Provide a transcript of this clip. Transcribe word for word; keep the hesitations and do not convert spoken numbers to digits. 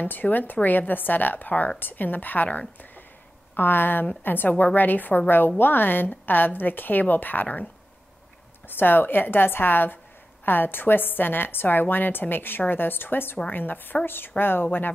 Two and three of the setup part in the pattern. Um, and so we're ready for row one of the cable pattern. So it does have uh, twists in it. So I wanted to make sure those twists were in the first row whenever